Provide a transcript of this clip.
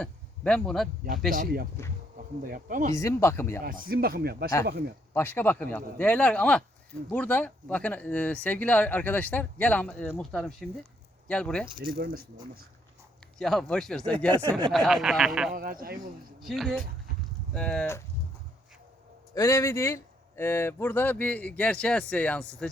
Ben buna Yaptı abi, yaptı. Bakım da yaptı ama. Bizim bakımı yapmadı. Ya sizin bakım yap. Başka bakım yap. Başka bakım yaptı. Değerli ama burada bakın sevgili arkadaşlar gel muhtarım şimdi. Gel buraya. Beni görmesin olmaz. Ya boş ver sen gelsene. Allah Allah. Şimdi önemli değil. Burada bir gerçeği size yansıtacağım.